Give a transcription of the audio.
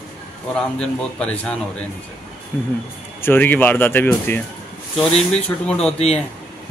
और आमजन बहुत परेशान हो रहे हैं इनसे। चोरी की वारदातें भी होती हैं। चोरी भी छुटमुट होती है।